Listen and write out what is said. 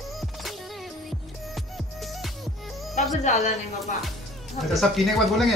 पापा ज्यादा नहीं पापा। अच्छा, सब पीने के बाद बोलेंगे।